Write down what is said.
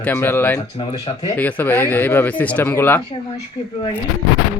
ক্যামেরার লাইন, আমাদের সাথে। ঠিক আছে ভাই? এই যে এইভাবে সিস্টেমগুলা। মাস ফেব্রুয়ারি।